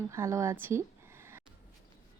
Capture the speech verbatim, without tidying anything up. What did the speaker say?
ভালো আছি।